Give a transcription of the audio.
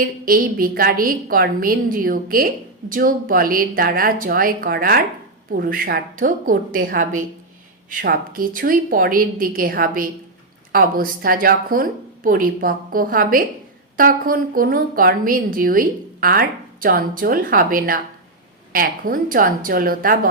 এই বিকারিক কর্মেন্দ্রিয়কে যোগ বলের দ্বারা জয় করার পুরুষার্থ করতে হবে। সব কিছুই পরের দিকে হবে। অবস্থা যখন পরিপক্ক হবে তখন কোনো কর্মেন্দ্রিয়ই আর চঞ্চল হবে না। এখন চঞ্চলতা।